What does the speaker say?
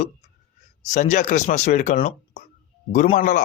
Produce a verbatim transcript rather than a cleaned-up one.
సంధ్యా Christmas వేడుకలను గురుమండల.